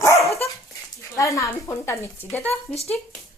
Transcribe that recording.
তাহলে না, আমি ফোনটা নিচ্ছি, দে তো মিষ্টি।